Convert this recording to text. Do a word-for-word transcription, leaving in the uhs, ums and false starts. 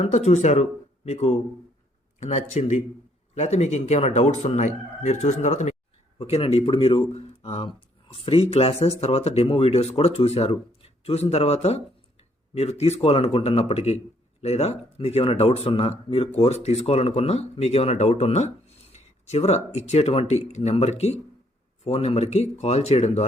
అంతా చూశారు, మీకు నచ్చింది, లేకపోతే మీకు ఇంకేమైనా డౌట్స్ ఉన్నాయి మీరు చూసిన తర్వాత. ఓకేనండి. ఇప్పుడు మీరు ఫ్రీ క్లాసెస్ తర్వాత డెమో వీడియోస్ కూడా చూశారు. చూసిన తర్వాత మీరు తీసుకోవాలనుకుంటున్నప్పటికీ, లేదా మీకు ఏమైనా డౌట్స్ ఉన్నా, మీరు కోర్స్ తీసుకోవాలనుకున్నా, మీకు ఏమైనా డౌట్ ఉన్నా చివర ఇచ్చేటువంటి నెంబర్కి, ఫోన్ నెంబర్కి కాల్ చేయడం ద్వారా.